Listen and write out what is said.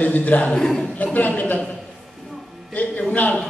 Di 'Ndrangheta. La 'ndrangheta è un altro.